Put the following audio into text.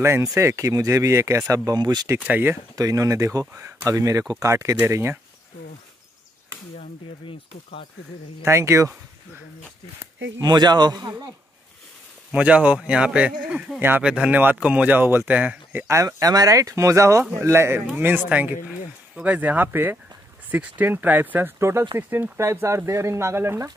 बोला इनसे कि मुझे भी एक ऐसा बम्बू स्टिक चाहिए, तो इन्होंने देखो अभी मेरे को काट के दे रही हैं। तो ये आंटी अभी इसको काट के दे रही है। Thank you. मोजा हो, मोजा हो। यहाँ पे धन्यवाद को मोजा हो बोलते हैं। Am I right? मोजा हो means thank you. तो गाइस यहाँ पे 16 ट्राइब्स हैं, total 16 tribes are there in Nagaland ना।